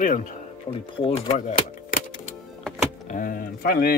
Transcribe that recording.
And probably paused right there. And finally,